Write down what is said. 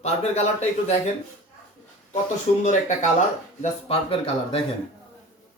Purple কালারটা একটু দেখেন, কত সুন্দর একটা colour, just purple colour দেখেন।